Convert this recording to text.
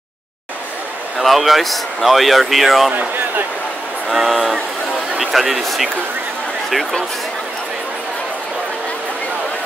Hello guys, now we are here on Piccadilly Circus.